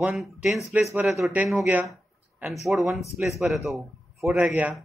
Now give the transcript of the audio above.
1 tens place पर है तो 10 हो गया and 4 ones place पर है तो 4 रह गया।